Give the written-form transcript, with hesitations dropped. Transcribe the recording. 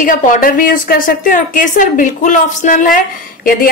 का पाउडर भी यूज कर सकते हैं और केसर बिल्कुल ऑप्शनल है। यदि